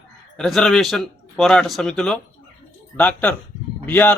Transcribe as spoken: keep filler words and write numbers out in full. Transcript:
Reservation పోరాట సమితిలో doctor BR.